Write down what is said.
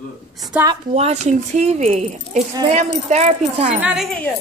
Stop watching TV. It's family therapy time. She's not in here yet.